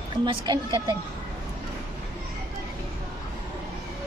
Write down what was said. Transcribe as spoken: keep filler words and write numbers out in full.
Kemaskan ikatan.